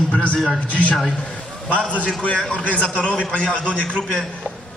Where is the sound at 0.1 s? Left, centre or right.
Left.